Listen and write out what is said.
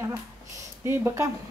Apa? Ini bekam.